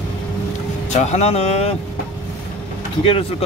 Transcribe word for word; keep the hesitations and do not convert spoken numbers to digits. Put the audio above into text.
자, 하나는 두 개를 쓸.